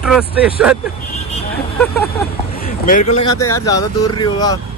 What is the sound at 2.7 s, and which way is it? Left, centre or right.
Speech, left.